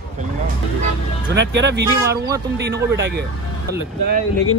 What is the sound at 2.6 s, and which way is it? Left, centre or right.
Speech, right.